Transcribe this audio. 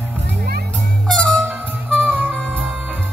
(no speech)